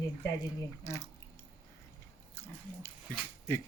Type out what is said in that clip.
ใจเย็นๆอ่ะ อีก